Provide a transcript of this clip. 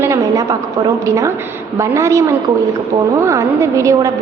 நம்ம என்ன பார்க்க போகிறோம் அப்படின்னா, பண்ணாரியம்மன் கோயிலுக்கு போகணும். அந்த வீடியோவோட.